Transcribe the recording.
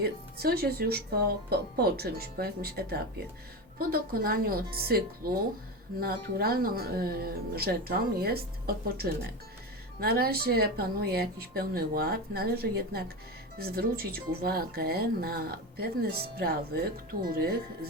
Coś jest już po czymś, po jakimś etapie. Po dokonaniu cyklu naturalną rzeczą jest odpoczynek. Na razie panuje jakiś pełny ład, należy jednak zwrócić uwagę na pewne sprawy, których